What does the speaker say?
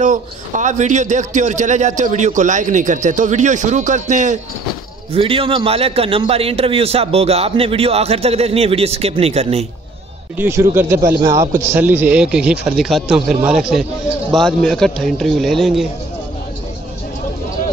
आप वीडियो देखते हो और चले जाते हो, वीडियो को लाइक नहीं करते। तो वीडियो शुरू करते हैं। वीडियो में मालिक का नंबर, इंटरव्यू सब होगा। आपने वीडियो आखिर तक देखनी है, वीडियो स्किप नहीं करनी। वीडियो शुरू करते पहले मैं आपको तसल्ली से एक एक हीफर दिखाता हूँ, फिर मालिक से बाद में इकट्ठा इंटरव्यू ले लेंगे।